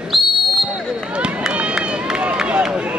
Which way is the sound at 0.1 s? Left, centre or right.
Centre.